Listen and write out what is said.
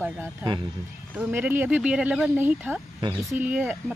पड़ रहा था, तो मेरे लिए अभी बियरेबल नहीं था, इसीलिए।